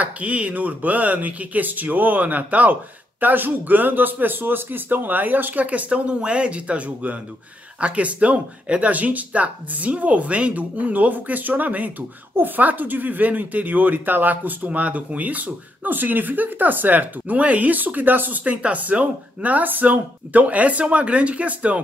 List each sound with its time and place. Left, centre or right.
0.0 s speech: right
5.9 s speech: right
18.4 s speech: right